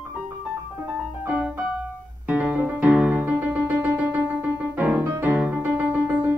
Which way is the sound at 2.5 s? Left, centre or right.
Centre.